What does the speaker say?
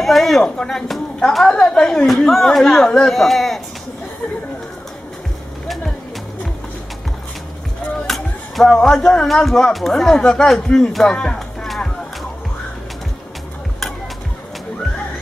Leta hiyo. Leta hiyo ingine. Hiyo leta. Sawa, wachana nazo hapo. Enda ukakae chini sasa.